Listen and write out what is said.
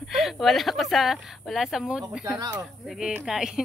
Wala sa mood. Kutsara, oh. Sige, kain.